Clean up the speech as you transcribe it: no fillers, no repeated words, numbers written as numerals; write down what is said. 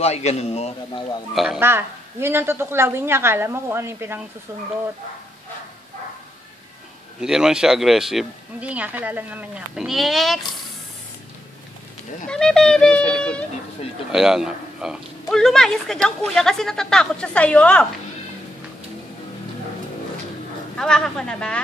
Ay, ganun mo. Aba, yun ang tutuklawin niya. Kala mo kung ano yung pinangsusundot. Hindi naman siya aggressive. Hindi nga, kilala naman niya ako. Next! Yan. Mami, baby! Dito sa likod, dito sa likod. Ayan. Ah. Oh, lumayas ka dyan, kuya, kasi natatakot siya sa'yo. Hawakan ko na ba?